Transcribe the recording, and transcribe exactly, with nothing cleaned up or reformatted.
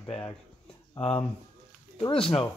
bag. Um, there is no